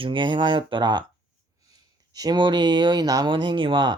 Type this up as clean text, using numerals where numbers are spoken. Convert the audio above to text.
중에 행하였더라. 시므리의 남은 행위와.